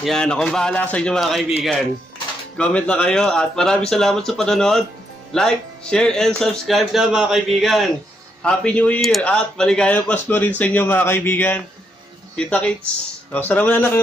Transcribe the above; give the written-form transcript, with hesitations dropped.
Yan, akong bahala sa inyo mga kaibigan. Comment na kayo at maraming salamat sa panonood. Like, share, and subscribe na mga kaibigan. Happy New Year at maligayang Pasko rin sa inyo mga kaibigan. Kita kits. O, sarap na.